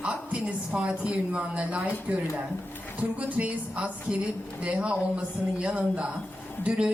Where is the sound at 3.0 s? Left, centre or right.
Right.